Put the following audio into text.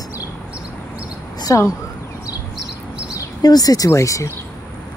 So, it was a situation.